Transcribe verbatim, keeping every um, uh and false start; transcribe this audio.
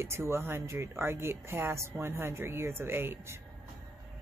To a hundred or get past one hundred years of age.